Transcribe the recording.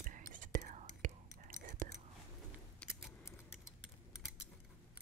Very still, okay, very still.